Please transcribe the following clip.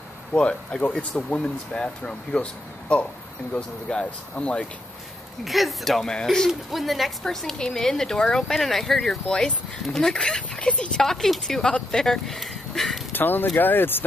What? I go, it's the women's bathroom. He goes, oh, and he goes into the guys. I'm like, because dumbass. When the next person came in, the door opened and I heard your voice. I'm like, who the fuck is he talking to out there? Telling the guy it's